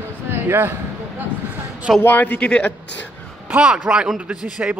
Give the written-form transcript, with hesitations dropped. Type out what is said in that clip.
Yeah. So why have you give it a parked right under the disabled?